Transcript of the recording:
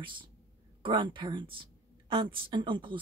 Grandparents, aunts and uncles.